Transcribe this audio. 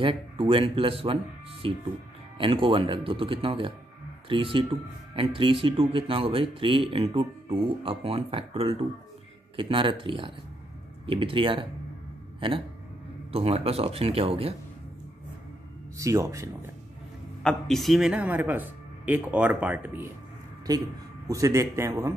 है 2n plus 1 C2, n को 1 रख दो तो कितना हो गया 3 C2, and 3 C2 कितना होगा भाई 3 into 2 upon factorial 2, कितना आ रहा है 3 आ रहा है, ये भी 3 आ रहा है, है ना। तो हमारे पास ऑप्शन क्या हो गया, सी ऑप्शन हो गया। अब इसी में ना हमारे पास एक और पार्ट भी है, ठीक है, उसे देखते हैं वो हम।